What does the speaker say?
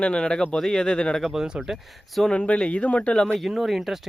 என்ன நடக்க போகுது, எது எது நடக்க போகுதுன்னு சொல்லிட்டு. ஸோ நண்பர்களே, இது மட்டும் இல்லாமல் இன்னொரு இன்ட்ரெஸ்டிங்.